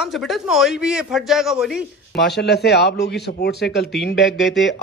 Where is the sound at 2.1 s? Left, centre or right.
Left.